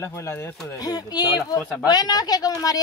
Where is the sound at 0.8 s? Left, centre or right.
Left.